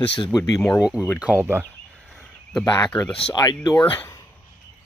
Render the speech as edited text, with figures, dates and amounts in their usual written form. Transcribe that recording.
This would be more what we would call the back or the side door.